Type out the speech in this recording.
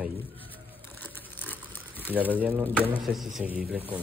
Ahí. Y la verdad ya no sé si seguirle con